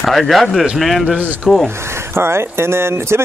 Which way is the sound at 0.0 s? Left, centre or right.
Centre.